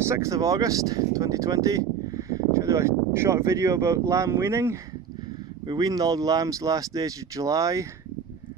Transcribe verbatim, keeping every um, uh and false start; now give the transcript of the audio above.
sixth of August twenty twenty. Just do a short video about lamb weaning. We weaned all the lambs last days of July.